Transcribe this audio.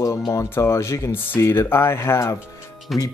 Little montage, you can see that I have